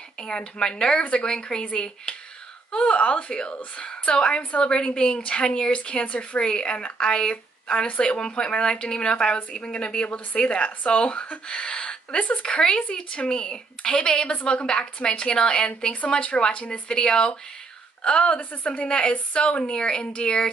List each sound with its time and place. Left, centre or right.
0.2 s speech: left
11.4 s a sound: left
12.2 s speech: left
15.9 s speech: left
16.9 s speech: centre; by 18.9 s left
18.9 s speech: left